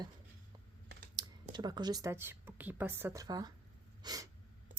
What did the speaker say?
Trzeba korzystać, póki passa trwa.